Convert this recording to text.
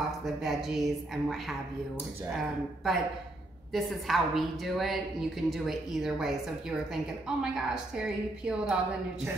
Off the veggies and what have you. Exactly. But this is how we do it. You can do it either way. So if you were thinking, oh my gosh, Terry, you peeled all the nutrition.